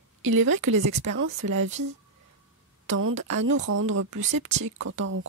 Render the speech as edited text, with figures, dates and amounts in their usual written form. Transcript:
Il est vrai que les expériences de la vie tendent à nous rendre plus sceptiques quand on